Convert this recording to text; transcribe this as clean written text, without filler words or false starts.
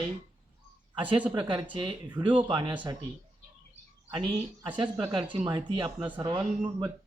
अशाच प्रकारचे व्हिडिओ पाहण्यासाठी आणि अशाच प्रकारची माहिती आपणा सर्वांना.